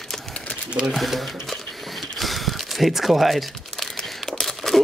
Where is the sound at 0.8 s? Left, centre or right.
Centre.